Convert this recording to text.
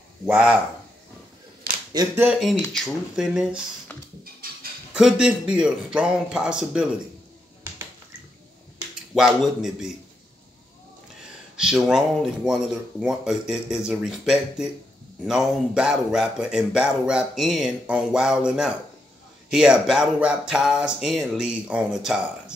Wow. Is there any truth in this? Could this be a strong possibility? Why wouldn't it be? Sherrone is is a respected, known battle rapper and battle rap in on Wild 'N Out. He had battle rap ties and league owner ties.